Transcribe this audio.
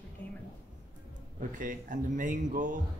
Entertainment. Okay, and the main goal